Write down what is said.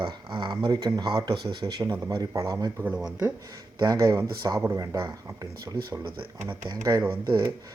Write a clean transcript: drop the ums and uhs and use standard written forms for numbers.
American heart association அந்த மாதிரி பல அமைப்புகளும் வந்து தேங்காயை வந்து சாப்பிட வேண்டாம் அப்படின்னு சொல்லி சொல்லுது. ஆனால் தேங்காயில் வந்து